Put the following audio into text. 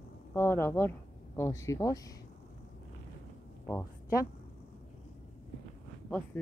ゴロゴロ、ゴシゴシ。ボスちゃん。ボス。